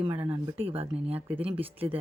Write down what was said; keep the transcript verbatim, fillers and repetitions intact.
ಮಾಡೋಣ ಅಂದ್ಬಿಟ್ಟು ಇವಾಗ ನೆನೆ ಹಾಕ್ತಿದ್ದೀನಿ. ಬಿಸಿಲಿದೆ.